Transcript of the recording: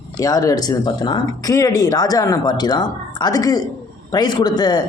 யார் அடிச்சதுன்னு பார்த்தோன்னா கீழடி ராஜா அண்ணன் பார்ட்டி தான். அதுக்கு ப்ரைஸ் கொடுத்த.